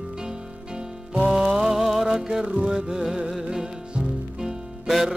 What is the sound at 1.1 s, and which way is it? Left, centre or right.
Music, centre.